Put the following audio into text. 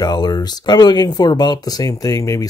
Probably looking for about the same thing, maybe